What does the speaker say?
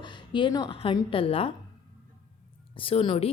ಏನೋ ಅಂಟಲ್ಲ. ಸೊ ನೋಡಿ.